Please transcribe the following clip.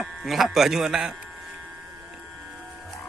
Ngelak banyu enak.